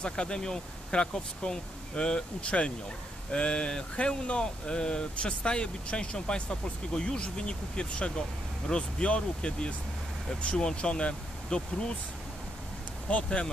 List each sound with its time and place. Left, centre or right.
0.0 s speech: left
13.1 s speech: left